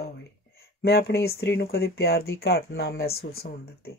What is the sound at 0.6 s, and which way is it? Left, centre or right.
Speech, left.